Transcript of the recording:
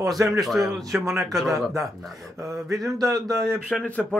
O zemljištu ćemo nekada, da. Vidim da je pšenica.